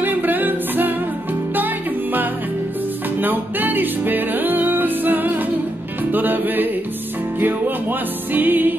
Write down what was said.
Lembrança dói demais não ter esperança. Toda vez que eu amo assim.